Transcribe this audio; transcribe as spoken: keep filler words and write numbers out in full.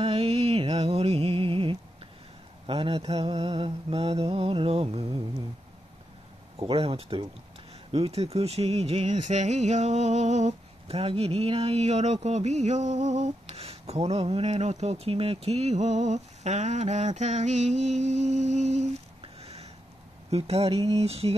い名残にあなたはまどろむ。ここら辺はちょっとよく。美しい人生よ、限りない喜びよ、この胸のときめきをあなたに。二人にし。